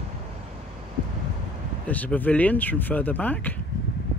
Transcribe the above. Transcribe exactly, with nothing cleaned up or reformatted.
There's the pavilions from further back.